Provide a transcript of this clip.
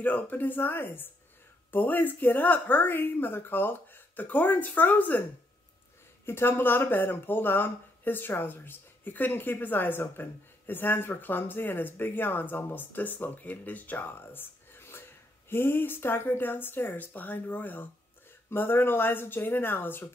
To open his eyes. "Boys, get up, hurry," Mother called. "The corn's frozen." He tumbled out of bed and pulled down his trousers. He couldn't keep his eyes open. His hands were clumsy and his big yawns almost dislocated his jaws. He staggered downstairs behind Royal. Mother and Eliza Jane and Alice were